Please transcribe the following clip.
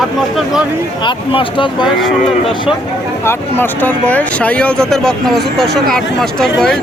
8 মাসটার বয়স। 8 মাসটার বয়স শুনলেন দর্শক, 8 মাসটার বয়স, শাহিওয়াল জাতের বকনা বাছুর দর্শক, 8 মাসটার বয়স।